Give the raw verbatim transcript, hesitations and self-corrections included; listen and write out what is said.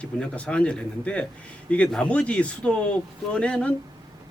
분양가 상한제를 했는데 이게 나머지 수도권에는.